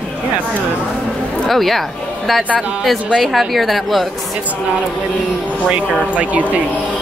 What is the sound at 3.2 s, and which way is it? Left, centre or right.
Speech, centre.